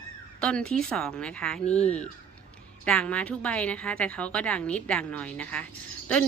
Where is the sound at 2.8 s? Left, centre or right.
Centre.